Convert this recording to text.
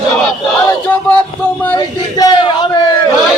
আরে জবাব তোমায় দিতে হবে।